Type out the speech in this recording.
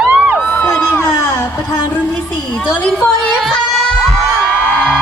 สวัสดีค่ะ ประธานรุ่นที่ 4 โจลิน4EVE ค่ะ